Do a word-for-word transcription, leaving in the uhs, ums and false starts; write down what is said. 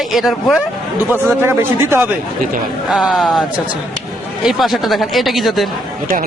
এটার উপরে দু পাঁচ হাজার টাকা বেশি দিতে হবে। দিতে হবে। আচ্ছা আচ্ছা, এই পাশেরটা দেখেন, এটা কি জাতের? এটা।